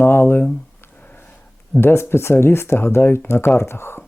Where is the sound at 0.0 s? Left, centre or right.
Left.